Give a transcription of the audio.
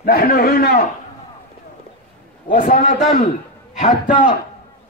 نحن هنا وسنظل حتى.